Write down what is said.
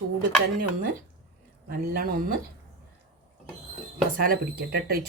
ചൂട് തന്നെ ഒന്ന് നല്ലോണം ഒന്ന് മസാല പിടിക്കട്ടെ കേട്ടോ. ഈ.